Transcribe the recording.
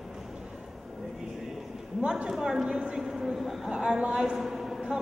Much of our music through our lives